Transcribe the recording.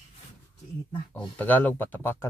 Init na. Og Tagalog patapakan.